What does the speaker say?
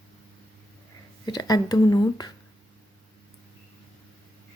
এটা একদম নুড।